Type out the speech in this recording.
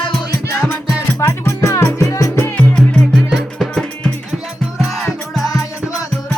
ఊదిద్దామంటే బతుకున్న చీరలన్నీ ఎగిరెగిరెగుతున్నాయి. ఎందురా గురుడా, ఎందువదురా.